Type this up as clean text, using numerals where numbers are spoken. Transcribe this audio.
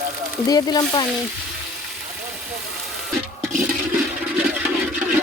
দিয়ে দিলাম পানি।